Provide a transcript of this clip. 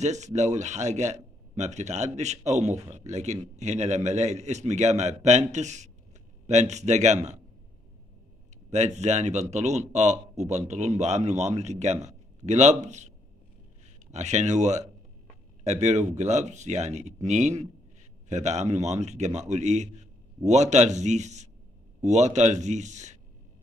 This لو الحاجة ما بتتعدش أو مفرد، لكن هنا لما الاقي الاسم جمع pants، pants ده جمع، pants ده يعني بنطلون، وبنطلون بعامله معاملة الجمع. Gloves عشان هو a pair of gloves يعني اتنين، فبعامله معاملة الجمع، أقول إيه؟ What are these؟ What are these؟